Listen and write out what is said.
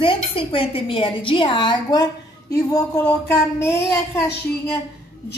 250 ml de água e vou colocar meia caixinha